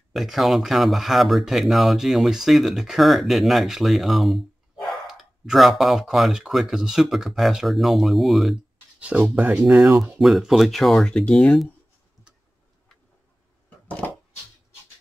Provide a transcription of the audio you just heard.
They call them kind of a hybrid technology, and we see that the current didn't actually drop off quite as quick as a supercapacitor normally would. So back now with it fully charged again.